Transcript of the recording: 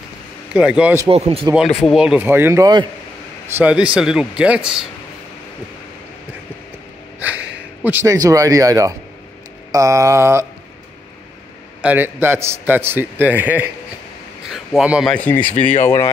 G'day guys, welcome to the wonderful world of Hyundai. So this is a little Getz, which needs a radiator. And that's it there. Why am I making this video when I